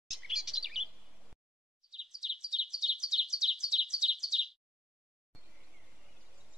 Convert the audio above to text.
(no speech)